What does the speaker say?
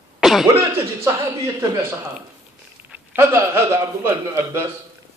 ولا تجد صحابي يتبع صحابي. هذا عبد الله بن عباس.